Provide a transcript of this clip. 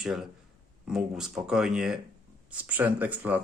Mógł spokojnie sprzęt eksploatować.